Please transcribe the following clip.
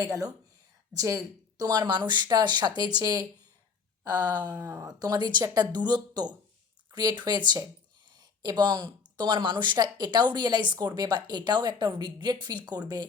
গেল যে তোমার মানুষটার সাথে যে তোমাদের যে একটা দূরত্ব ক্রিয়েট হয়েছে এবং তোমার মানুষটা এটাও রিয়েলাইজ করবে বা এটাও একটা রিগ্রেট ফিল করবে।